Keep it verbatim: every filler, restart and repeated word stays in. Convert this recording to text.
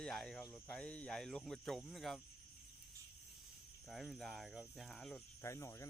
ใหญ่ครับรถไถใหญ่ลงก็จมนะครับ ไถไม่ได้ครับจะหารถไถหน่อยก็